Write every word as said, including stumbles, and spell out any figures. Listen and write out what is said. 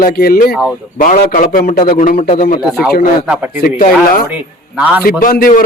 ಇಲಾಖೆಯಲ್ಲಿ ಹೌದು. ಬಹಳ ಕಳಪೆ ಮಟ್ಟದ ಗುಣಮಟ್ಟದ ಮತ್ತು ಇಲ್ಲ, ನಾವು ಶಿಕ್ಷಣ ಪ್ರಯತ್ನ ಪಟ್ಟಿದ್ವಿ. ಸಿಗ್ತಾ ಇಲ್ಲ. ನೋಡಿ, ನಾನು ಸಿಬ್ಬಂದಿ.